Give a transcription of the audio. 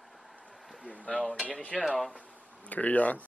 来哦，你先来哦。可以啊。